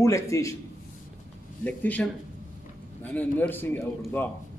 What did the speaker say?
Lactation. Lactation معناها ال nursing أو الرضاعة.